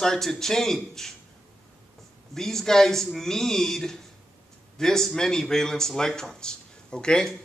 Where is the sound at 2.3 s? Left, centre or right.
Centre.